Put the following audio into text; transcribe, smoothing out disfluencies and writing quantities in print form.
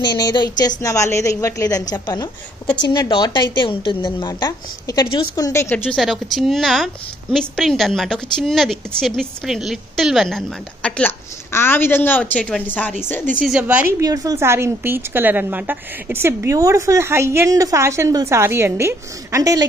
నేనేదో ఇచ్చేస్తున్నా, వాళ్ళు ఏదో ఇవ్వట్లేదు అని చెప్పాను. ఒక చిన్న డాట్ అయితే ఉంటుందన్నమాట. ఇక్కడ చూసుకుంటే, ఇక్కడ చూసారా, ఒక చిన్న మిస్ప్రింట్ అనమాట. ఒక చిన్నది misprint, little one అనమాట. అట్లా ఆ విధంగా వచ్చేటువంటి saris. This is a very beautiful saree in peach colour అనమాట. It's a beautiful high end fashionable saree అండి. అంటే లైక్.